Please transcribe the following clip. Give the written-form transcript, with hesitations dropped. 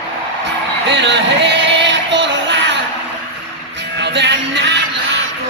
In a head full of lies, that nightlife.